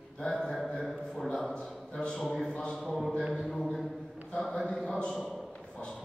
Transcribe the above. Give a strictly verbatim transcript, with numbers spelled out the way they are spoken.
Der er den forlatt. Dersom vi fastholder den dialogen, da er de altså fastholdt.